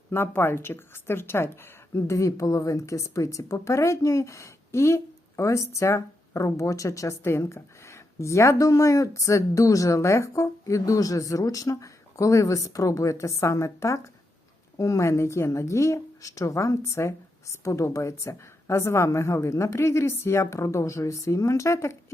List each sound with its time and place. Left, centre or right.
0.1 s speech: left
2.0 s speech: left